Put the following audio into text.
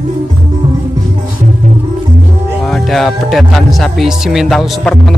Ada pedetan sapi simental super teman-teman.